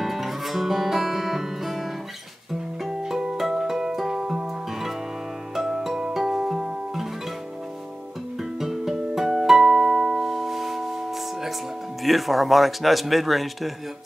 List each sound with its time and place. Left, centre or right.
0.0 s guitar: centre
3.0 s music: centre
8.4 s music: centre
12.0 s a man's voice: centre